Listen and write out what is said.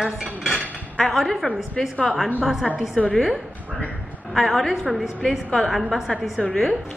Just eat. I ordered from this place called Anba Satti Soru. I ordered from this place called Anba Satti Soru.